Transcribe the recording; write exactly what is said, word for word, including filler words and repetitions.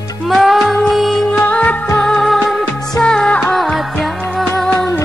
Mengingatkan saat yang.